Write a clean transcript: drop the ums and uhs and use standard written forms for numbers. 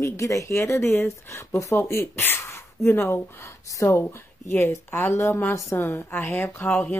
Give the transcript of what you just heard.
Me get ahead of this before it, you know. So, yes, I love my son. I have called him.